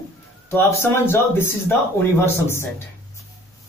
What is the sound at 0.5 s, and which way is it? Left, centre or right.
Speech, centre.